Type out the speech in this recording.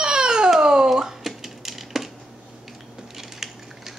Oh!